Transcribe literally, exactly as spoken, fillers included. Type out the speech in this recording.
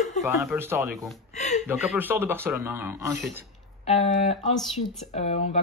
Pas un Apple Store du coup. Donc Apple Store de Barcelone, hein, ensuite. Euh, ensuite, euh, on va